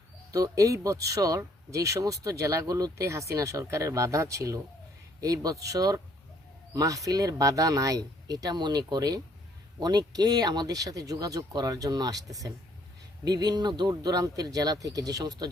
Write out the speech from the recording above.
তো এই বৎসর যেই সমস্ত জেলাগুলোতে হাসিনা সরকারের বাধা ছিল, এই বৎসর মাহফিলের বাধা নাই এটা মনে করে অনেকে আমাদের সাথে যোগাযোগ করার জন্য আসতেছেন। বিভিন্ন দূর দূরান্তের জেলা থেকে, যে সমস্ত।